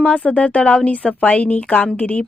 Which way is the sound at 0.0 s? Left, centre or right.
Left.